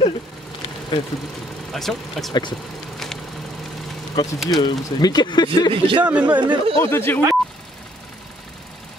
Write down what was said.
Eh, faut goûter. Action, action. Action. Quand il dit où ça. Mais putain, mais on te dit oui.